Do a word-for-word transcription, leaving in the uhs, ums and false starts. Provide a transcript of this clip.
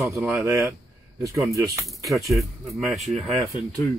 Something like that. It's gonna just cut you, mash you half in two.